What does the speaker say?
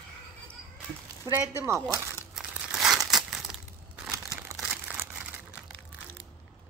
Bread 먹어.